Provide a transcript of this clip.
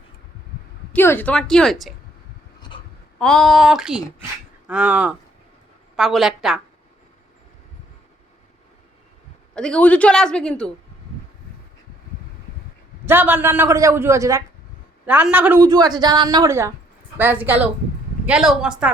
কি হয়েছে তোমার? কি হয়েছে? ও কি, হ্যাঁ পাগল একটা। ওদিকে উজু চলে আসবে কিন্তু। যা বাল রান্নাঘরে যা, উজু আছে দেখ, রান্নাঘরে উজু আছে, যা রান্নাঘরে যা। ব্যাস গেল গেল মস্তান।